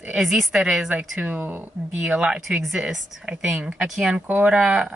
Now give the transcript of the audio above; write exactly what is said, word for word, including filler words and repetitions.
Esistere is like to be alive, to exist, I think. A chi ancora.